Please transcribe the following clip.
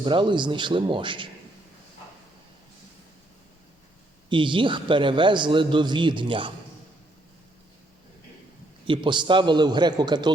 Брали і знайшли мощі. І їх перевезли до Відня. І поставили в греко-католицькому.